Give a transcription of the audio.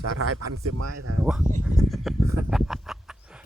สาหร่ายพันเสียบไม้นะ